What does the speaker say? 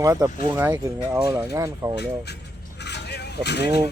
ว่าตะปูหงายขึ้นก็เอาละ งานเข้าแล้ว ตะปู